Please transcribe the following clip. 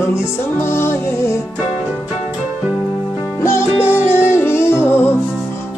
Longisanga ye, nabeleli yo.